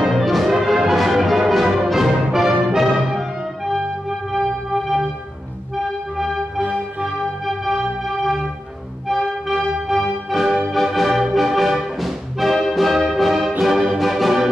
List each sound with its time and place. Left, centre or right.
0.0 s music: centre
4.3 s music: centre
6.6 s music: right
7.4 s music: centre
9.1 s music: centre